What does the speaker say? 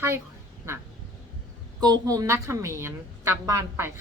ทยน่ะ Go home นะเขมรกลับบ้านไป